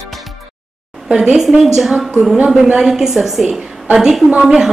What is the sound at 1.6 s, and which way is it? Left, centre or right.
A woman's voice, centre.